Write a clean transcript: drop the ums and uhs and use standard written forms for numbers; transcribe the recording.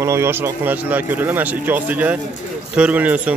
Mana yoshroq xunajinlar ko'ringlar, mana shu ikkovsiga 4 million so'm.